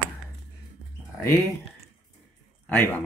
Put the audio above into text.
Ahí. Ahí vamos.